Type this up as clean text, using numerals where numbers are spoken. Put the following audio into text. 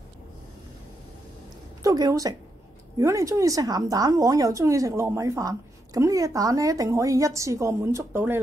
都幾好食。如果你鍾意食鹹蛋黃又鍾意食糯米飯，咁呢隻蛋呢，一定可以一次過滿足到你。